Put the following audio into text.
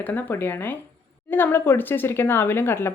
എടുക്കുന്ന പൊടിയാണേ. ഇനി നമ്മൾ പൊടിച്ച് വെച്ചിരിക്കുന്ന അവിലും കടല.